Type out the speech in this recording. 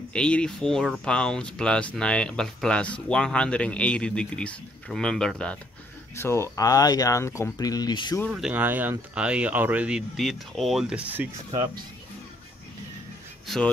84 pounds plus 180 degrees. Remember that. So I am completely sure that I already did all the 6 cups. So.